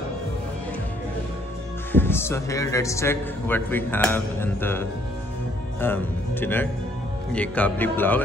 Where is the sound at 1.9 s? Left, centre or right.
Centre.